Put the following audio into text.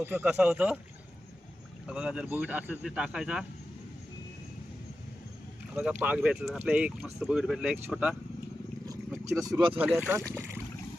उपयोग कसा होतो हा बघा, जर बोईट असलं तर ते टाकायचा. हा बघा, पाक भेटला आपल्या, एक मस्त बोईट भेटला एक छोटा. मच्छीला सुरुवात झाली आता.